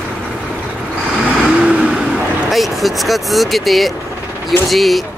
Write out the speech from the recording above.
はい、2日続けて4時。